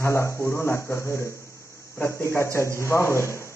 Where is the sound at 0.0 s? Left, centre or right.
Left.